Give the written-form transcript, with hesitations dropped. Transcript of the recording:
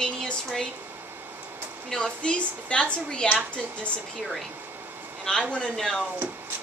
Rate. You know, if that's a reactant disappearing, and I want to know